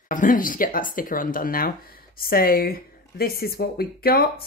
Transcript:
I've managed to get that sticker undone now. So this is what we got.